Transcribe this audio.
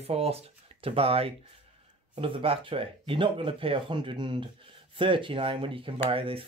Forced to buy another battery. You're not going to pay 139 when you can buy this.